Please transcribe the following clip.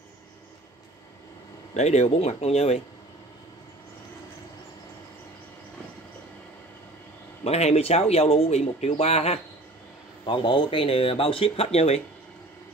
Để đều bốn mặt luôn nha quý vị. Mã 26 giao lưu quý vị 1,3 triệu ha. Toàn bộ cây này bao ship hết nha quý vị.